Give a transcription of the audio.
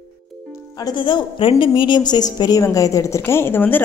அடுத்ததாக 2 medium size பெரிய வெங்காயத்தை எடுத்திருக்கேன். இதை வந்து